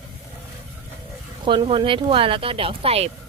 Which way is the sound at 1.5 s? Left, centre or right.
Right.